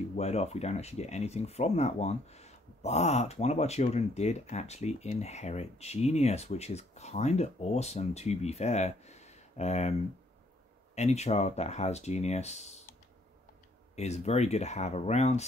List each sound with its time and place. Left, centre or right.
0.2 s speech: left
11.0 s speech: left
13.9 s speech: left